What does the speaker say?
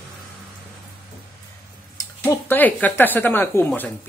Mutta eikä tässä tämän kummosempi.